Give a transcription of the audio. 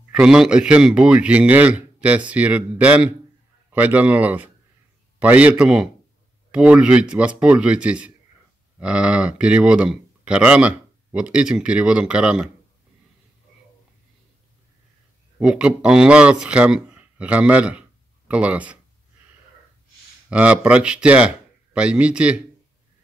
Шуның өчен бу җиңел тәфсирдән файдаланыгыз. Поэтому воспользуйтесь переводом Корана, вот этим переводом Корана. Укып аңлагыз һәм гамәл кылыгыз. Прочтя, поймите.